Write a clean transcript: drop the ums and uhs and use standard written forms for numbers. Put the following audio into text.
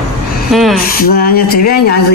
是啊，你这边伢子。